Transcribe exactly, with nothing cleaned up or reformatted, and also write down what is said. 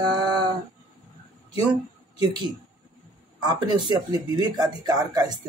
क्यों? क्योंकि आपने उसे अपने विवेक अधिकार का इस्तेमाल।